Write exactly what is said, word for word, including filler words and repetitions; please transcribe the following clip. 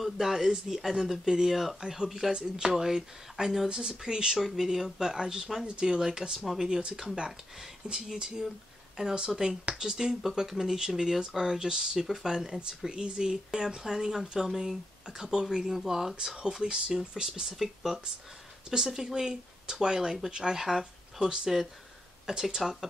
That is the end of the video. I hope you guys enjoyed. I know this is a pretty short video, but I just wanted to do like a small video to come back into YouTube, and also think just doing book recommendation videos are just super fun and super easy. I am planning on filming a couple of reading vlogs hopefully soon for specific books, specifically Twilight, which I have posted a TikTok